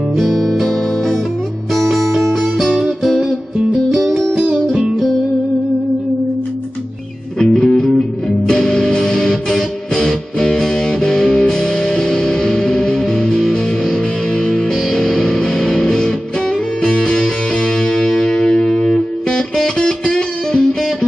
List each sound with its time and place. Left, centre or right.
0.2 s music: centre
7.3 s music: centre